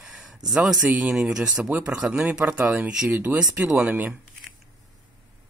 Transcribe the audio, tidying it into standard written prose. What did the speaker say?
Залы соединены между собой проходными порталами, чередуясь с пилонами.